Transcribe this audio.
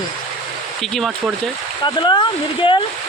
কি কি মাছ পড়ছে? কাতলা, মৃগেল।